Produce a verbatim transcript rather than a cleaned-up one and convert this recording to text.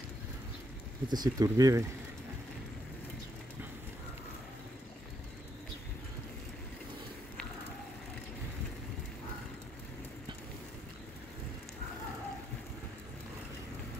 Este es Iturbide.